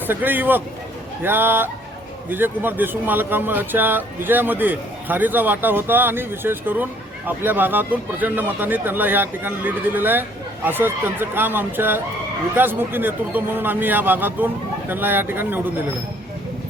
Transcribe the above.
सगळे युवक या विजयकुमार देशमुख मालकाच्या विजयामध्ये खारीचा वाटा होता आणि विशेष करून आपल्या भागातून प्रचंड मतांनी त्यांना ह्या ठिकाणी लीड दिलेलं आहे. असंच त्यांचं काम आमच्या विकासमुखी नेतृत्व म्हणून आम्ही या भागातून त्यांना या ठिकाणी निवडून दिलेलं आहे.